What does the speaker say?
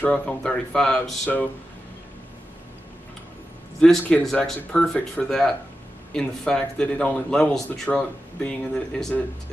Truck on 35s. So this kit is actually perfect for that, in the fact that it only levels the truck, being that it